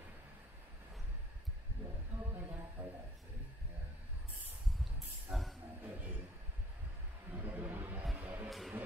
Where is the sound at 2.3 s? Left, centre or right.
Right.